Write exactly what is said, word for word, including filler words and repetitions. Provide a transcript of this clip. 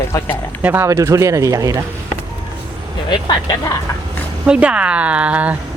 เข้าใจแล้ว เนี่ยพาไปดูทุเรียนหน่อยดิอยากเห็นแล้ว เดี๋ยวไอ้ปัดจะด่า ไม่ด่า